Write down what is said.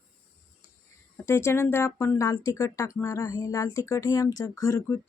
त्याच्यानंतर आपण लाल तिखट टाकणार आहे. लाल तिखट हे आमचं घरगुती.